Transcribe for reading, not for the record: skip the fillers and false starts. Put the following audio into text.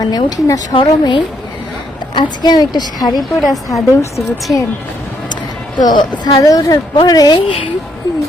মানে উঠি না শরমে। আজকে আমি একটা শাড়ি পরে ছাদে উঠছি, বুঝছেন তো। ছাদে ওঠার পরে।